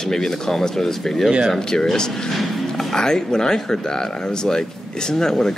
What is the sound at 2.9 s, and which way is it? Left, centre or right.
Speech, centre.